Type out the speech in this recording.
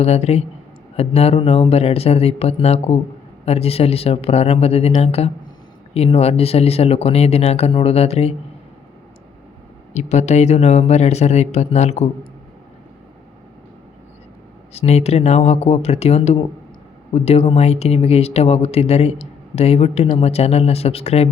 ನೋಡೋದಾದರೆ, 16 ನವೆಂಬರ್ 2024 ಅರ್ಜಿ ಸಲ್ಲಿಸಲು ಪ್ರಾರಂಭದ ದಿನಾಂಕ. ಇನ್ನು ಅರ್ಜಿ ಸಲ್ಲಿಸಲು ಕೊನೆಯ ದಿನಾಂಕ ನೋಡೋದಾದರೆ, 25 ನವೆಂಬರ್ 2024. ಸ್ನೇಹಿತರೆ, ನಾವು ಹಾಕುವ ಪ್ರತಿಯೊಂದು ಉದ್ಯೋಗ ಮಾಹಿತಿ ನಿಮಗೆ ಇಷ್ಟವಾಗುತ್ತಿದ್ದರೆ ದಯವಿಟ್ಟು ನಮ್ಮ ಚಾನಲ್ನ ಸಬ್ಸ್ಕ್ರೈಬ್.